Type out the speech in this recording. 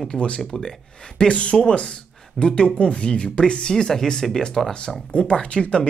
Que você puder. Pessoas do teu convívio precisa receber esta oração. Compartilhe também.